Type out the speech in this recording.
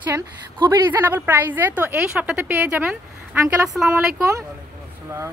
খুবই রিজনেবল প্রাইসে তো এই শপটাতে পেয়ে যাবেন। আঙ্কেল আসসালামু আলাইকুম।